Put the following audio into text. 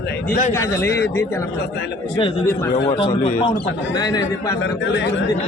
काय झालंय, दे त्याला. व्यवहार चालू आहे. नाही नाही, दे 5,000 पुरे करून दे.